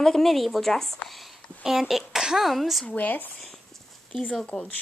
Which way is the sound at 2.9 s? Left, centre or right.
Left.